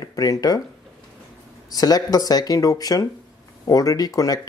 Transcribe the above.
Printer. Select the second option, already connected.